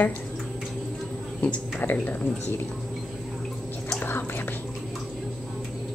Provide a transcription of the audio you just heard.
He's butter loving kitty. Get the ball, baby.